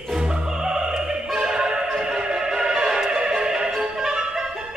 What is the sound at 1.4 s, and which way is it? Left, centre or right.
Music, right.